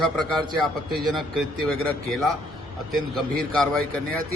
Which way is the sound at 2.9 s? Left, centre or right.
Centre.